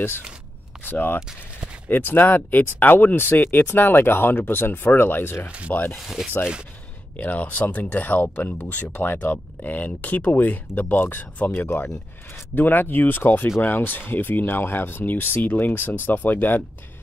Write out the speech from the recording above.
So it's not, I wouldn't say it's not like 100% fertilizer, but it's like, you know, something to help and boost your plant up and keep away the bugs from your garden. Do not use coffee grounds if you now have new seedlings and stuff like that.